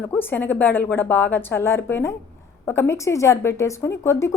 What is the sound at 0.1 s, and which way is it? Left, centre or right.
A woman's voice, centre.